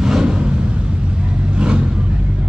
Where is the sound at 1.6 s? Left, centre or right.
Centre.